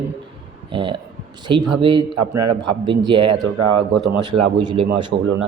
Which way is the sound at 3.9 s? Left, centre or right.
Centre.